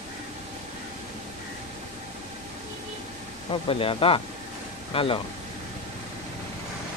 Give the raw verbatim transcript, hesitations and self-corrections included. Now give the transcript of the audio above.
കുഴപ്പമില്ല കേട്ടാ. ഹലോ.